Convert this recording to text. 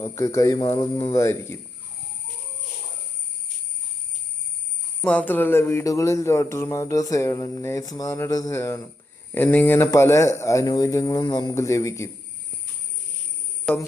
ഒക്കെ കൈമാറുന്നതായിരിക്കും. മാത്രമല്ല, വീടുകളിൽ ഡോക്ടർമാരുടെ സേവനം, നേഴ്സുമാരുടെ സേവനം എന്നിങ്ങനെ പല ആനുകൂല്യങ്ങളും നമുക്ക് ലഭിക്കും.